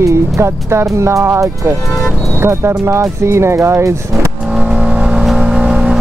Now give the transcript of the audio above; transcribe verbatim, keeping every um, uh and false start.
खतरनाक खतरनाक सीन है गाइस।